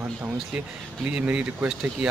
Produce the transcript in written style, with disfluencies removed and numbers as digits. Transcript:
मानता हूँ। इसलिए प्लीज़ मेरी रिक्वेस्ट है कि।